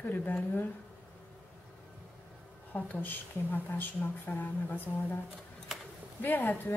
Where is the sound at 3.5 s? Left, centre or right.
Left.